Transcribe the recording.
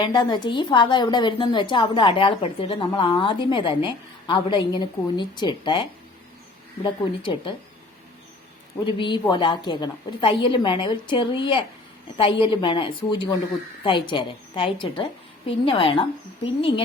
വേണ്ടെന്ന് വെച്ചാൽ ഈ ഭാഗം എവിടെ വരുന്നെന്ന് വെച്ചാൽ അവിടെ അടയാളപ്പെടുത്തിയിട്ട് നമ്മൾ ആദ്യമേ തന്നെ അവിടെ ഇങ്ങനെ കുനിച്ചിട്ട്, ഇവിടെ കുനിച്ചിട്ട് ഒരു വി പോലെ ആക്കിയേക്കണം. ഒരു തയ്യലും വേണേ, ഒരു ചെറിയ തയ്യലും വേണേ സൂചി കൊണ്ട് തയ്ച്ചേരെ. തയ്ച്ചിട്ട് പിന്നെ വേണം, പിന്നെ ഇങ്ങനെ.